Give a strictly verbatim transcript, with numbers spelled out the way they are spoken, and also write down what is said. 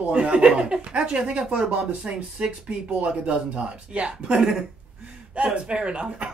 On that line. Actually, I think I photobombed the same six people like a dozen times. Yeah. But that's but, fair enough.